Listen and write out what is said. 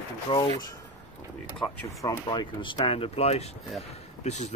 Controls, your clutch and front brake in the standard place. Yeah. This is